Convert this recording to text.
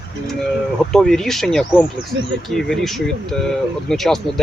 Готові рішення комплексні, які вирішують одночасно.